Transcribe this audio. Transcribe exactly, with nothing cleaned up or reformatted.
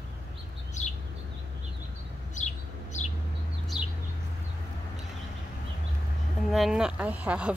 And then I have